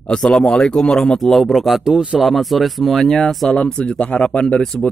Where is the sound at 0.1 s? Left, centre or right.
Centre.